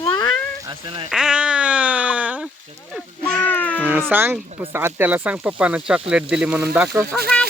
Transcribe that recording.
असं नाही. आ. सांग आत्याला, सांग पप्पानं चॉकलेट दिली म्हणून, दाखव.